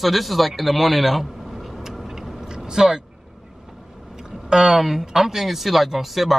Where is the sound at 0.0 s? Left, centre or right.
Centre.